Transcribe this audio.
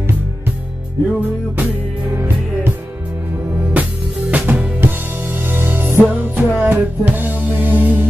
You will be in the end. Some try to tell me.